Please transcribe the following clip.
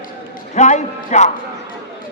Drive 4।